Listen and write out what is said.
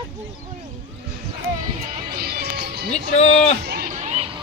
મિત્રો.